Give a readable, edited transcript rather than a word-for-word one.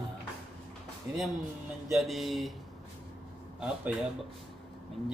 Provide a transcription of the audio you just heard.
Ini yang menjadi apa ya?